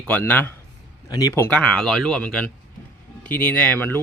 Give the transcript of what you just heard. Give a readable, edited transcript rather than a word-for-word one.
ก่อนนะ อันนี้ผมก็หารอยรั่วเหมือนกัน ที่นี่แน่มันรั่ว